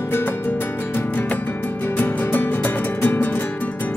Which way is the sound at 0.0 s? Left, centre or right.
Left.